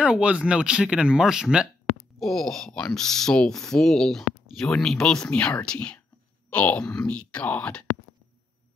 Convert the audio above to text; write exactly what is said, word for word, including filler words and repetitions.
There was no chicken and marshmallow. Oh, I'm so full. You and me both, me hearty. Oh, me God.